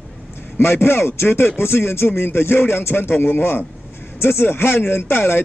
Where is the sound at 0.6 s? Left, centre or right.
Left.